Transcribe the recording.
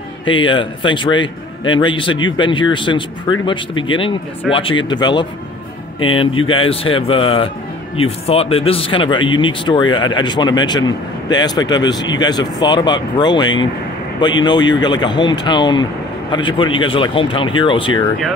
Hey, thanks, Ray. And Ray, you said you've been here since pretty much the beginning, yes, watching it develop. And you guys have, you've thought that this is kind of a unique story. I just want to mention the aspect of is you guys have thought about growing, but you know you've got like a hometown, how did you put it? You guys are like hometown heroes here.